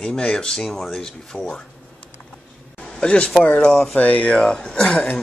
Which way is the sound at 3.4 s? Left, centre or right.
Centre.